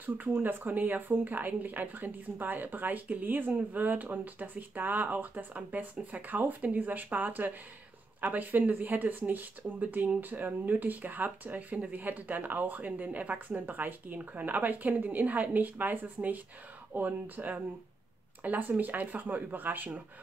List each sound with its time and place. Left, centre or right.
0.0 s speech: right